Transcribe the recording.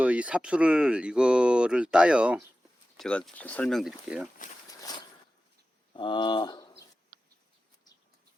이 삽수를 이거를 따요. 제가 설명드릴게요.